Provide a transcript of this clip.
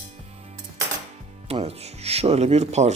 Evet, şöyle bir parça.